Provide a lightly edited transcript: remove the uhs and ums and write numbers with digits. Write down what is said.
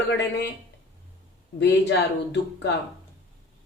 ಒಳಗಡೆನೆ ಬೇಜಾರು, ದುಃಖ.